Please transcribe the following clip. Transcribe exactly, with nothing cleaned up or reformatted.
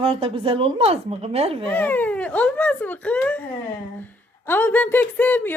Var da güzel olmaz mı Merve? Ee, olmaz mı kız? He. Ama ben pek sevmiyorum.